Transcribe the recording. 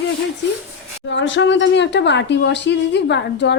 রেখেছি। জল সমেত আমি একটা বাটি বসিয়ে দিয়েছি, জল।